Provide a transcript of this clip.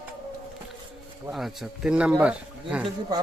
আচ্ছা, 3 নাম্বার। হ্যাঁ।